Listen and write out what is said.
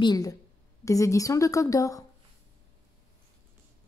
Bild, des éditions de Coq d'Or.